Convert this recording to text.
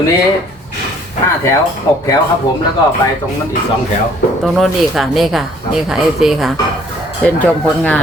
นี้ ห้าแถวหกแถวครับผมแล้วก็ไปตรงนั้นอีกสองแถว ตรงโน้นอีกค่ะ นี่ค่ะ นี่ค่ะ FC ค่ะเชิญชมผลงาน